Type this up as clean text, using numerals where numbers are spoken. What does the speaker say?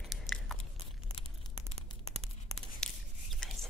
Ich weiß